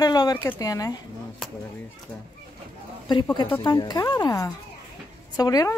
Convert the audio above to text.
A ver qué tiene. No, se puede abrir, está. Pero ¿y por qué está tan cara? Se volvieron